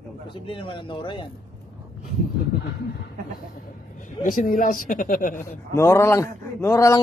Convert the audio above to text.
Posible naman na Nora yan. Gasinilas. Nora lang. Nora lang.